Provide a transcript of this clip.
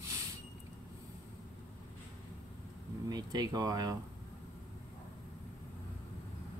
It may take a while.